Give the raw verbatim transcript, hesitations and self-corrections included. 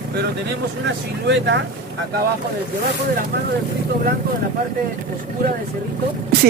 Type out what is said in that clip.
Pero tenemos una silueta acá abajo, debajo de las manos del Cristo Blanco, en la parte oscura del cerrito. Sí.